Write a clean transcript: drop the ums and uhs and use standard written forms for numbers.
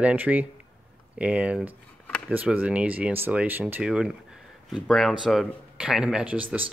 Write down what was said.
Entry, and this was an easy installation too, and it was brown, so it kind of matches the